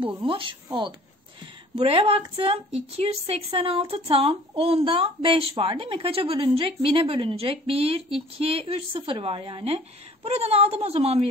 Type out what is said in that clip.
Bulmuş oldum. Buraya baktım. 286 tam 10'da 5 var değil mi? Kaça bölünecek? 1000'e bölünecek. 1, 2, 3, 0 var yani. Buradan aldım o zaman.